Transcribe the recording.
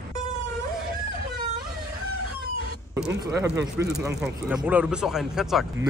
Mit uns habe ich am spätesten angefangen zu essen. Ja, Bruder, du bist auch ein Fettsack. Nee.